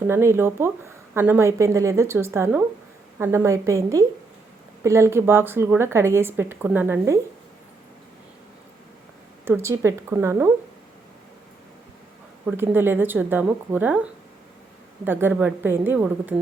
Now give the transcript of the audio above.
ఈలోపు అన్నం అయిపోయిందో లేదో చూస్తాను. అన్నం అయిపోయింది. పిల్లలకి బాక్సులు కూడా కడిగేసి పెట్టుకున్నానండి, తుడిచి పెట్టుకున్నాను. ఉడికిందో లేదో చూద్దాము. కూర దగ్గర పడిపోయింది, ఉడుకుతుంది.